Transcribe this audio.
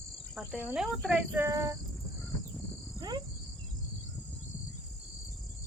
पातळीवर नाही उतरायचं. हं?